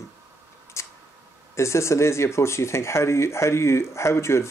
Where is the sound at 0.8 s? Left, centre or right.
Left.